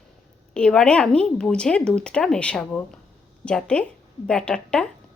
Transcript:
এবারে আমি বুঝে দুধটা মেশাবো যাতে ব্যাটারটা।